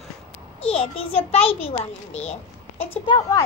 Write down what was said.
Yeah, there's a baby one in there. It's about right.